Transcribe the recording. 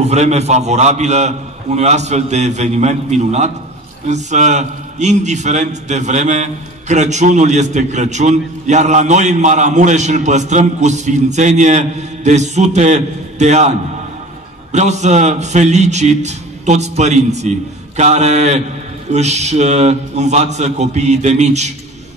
Vreme favorabilă unui astfel de eveniment minunat, însă, indiferent de vreme, Crăciunul este Crăciun, iar la noi în Maramureș îl păstrăm cu sfințenie de sute de ani. Vreau să felicit toți părinții care își învață copiii de mici.